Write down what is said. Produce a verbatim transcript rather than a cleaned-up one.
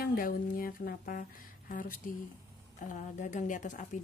Yang daunnya kenapa harus digagang di atas api.